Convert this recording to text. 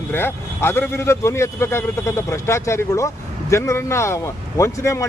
ಅಂದ್ರೆ ಅದರ ವಿರುದ್ಧ ಧ್ವನಿ ಎತ್ತಬೇಕಾಗಿರ್ತಕ್ಕಂಥ ಭ್ರಷ್ಟಾಚಾರಿಗಳು ಜನರನ್ನ ವಂಚನೆ ಮಾಡಿ.